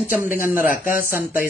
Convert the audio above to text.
Ancam dengan neraka, santai.